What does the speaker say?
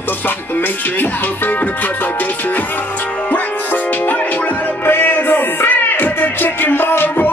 Throw shots at the Matrix. Her favorite in the clutch like Gangsta. Whole lot of bands on me. Got that chicken ball.